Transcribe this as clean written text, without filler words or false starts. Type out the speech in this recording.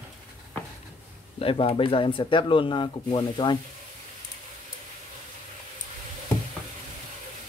Đây, và bây giờ em sẽ test luôn cục nguồn này cho anh.